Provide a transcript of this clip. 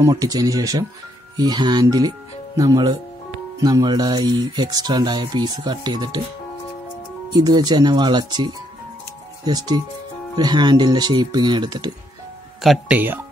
ഒട്ടിച്ചതിന് ശേഷം ഈ ഹാൻഡിൽ നമ്മളുടെ ഈ എക്സ്ട്രാ ഉണ്ടായ പീസ് കട്ട് ചെയ്തിട്ട് ഇത് വെച്ച് തന്നെ വളച്ച് ജസ്റ്റ് ഒരു ഹാൻഡിലിന്റെ ഷേപ്പ് ഇങ്ങനെ എടുത്തിട്ട് കട്ട് ചെയ്യുക.